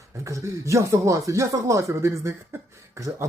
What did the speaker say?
А він каже: "Я согласен, я согласен", один із них. Каже, а